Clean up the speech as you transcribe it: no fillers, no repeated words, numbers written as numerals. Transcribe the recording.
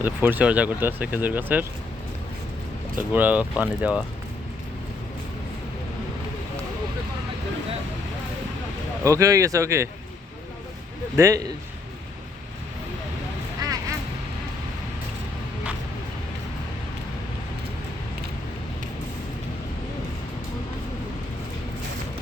পরিচর্যা করতে হচ্ছে খেজুর গাছের, গোড়া পানি দেওয়া। ওকে হয়ে গেছে, ওকে দে।